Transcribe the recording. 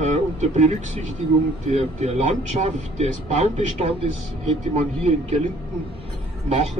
Unter Berücksichtigung der Landschaft, des Baumbestandes hätte man hier in Gerlinden machen.